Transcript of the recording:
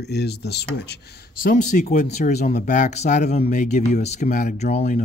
Is the switch. Some sequencers on the back side of them may give you a schematic drawing.